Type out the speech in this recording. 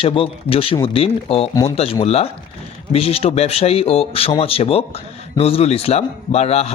সেবক জসিমউদ্দিন ও মন্তাজ মোল্লা, বিশিষ্ট ব্যবসায়ী ও সমাজসেবক নজরুল ইসলাম, বাররা।